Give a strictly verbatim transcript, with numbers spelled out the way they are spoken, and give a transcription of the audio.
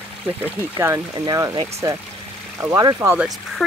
with a heat gun, and now it makes a, a waterfall that's pretty.